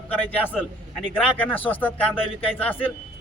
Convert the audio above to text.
करायची असेल आणि ग्राहकांना स्वस्तात कांदा विकायचा असेल.